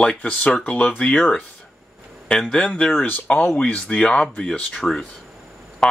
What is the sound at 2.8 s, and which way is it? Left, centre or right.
Speech, left.